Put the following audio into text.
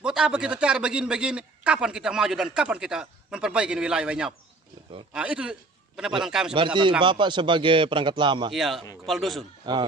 Buat apa kita cari begini-begini? Kapan kita maju dan kapan kita memperbaiki wilayah Wainyapu? Betul. Nah, itu pendapatan kami sebagai Berarti Bapak sebagai perangkat lama. Iya, kepala dusun.